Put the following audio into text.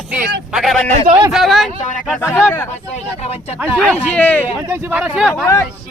30, 11 50, 55, 11 65, 80, 85, 1200.